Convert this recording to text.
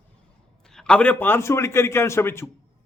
അവരെ പാർശ്വവൽക്കരിക്കാൻ ശ്രമിച്ചു.